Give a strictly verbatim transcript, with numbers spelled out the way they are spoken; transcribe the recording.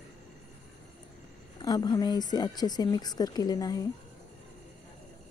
अब हमें इसे अच्छे से मिक्स करके लेना है।